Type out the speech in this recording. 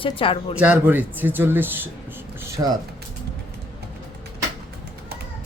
4 ভরি। 4 ভরি 46 7।